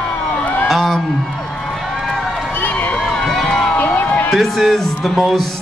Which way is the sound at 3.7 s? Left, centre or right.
Left.